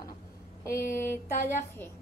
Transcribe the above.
Talla G.